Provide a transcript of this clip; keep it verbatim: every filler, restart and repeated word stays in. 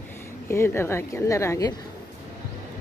Yerler kellar.